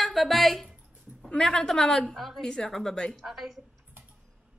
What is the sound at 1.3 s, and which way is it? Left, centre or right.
A woman's voice, centre.